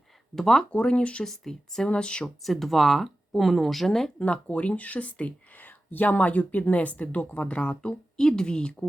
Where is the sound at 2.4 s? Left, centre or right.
Centre.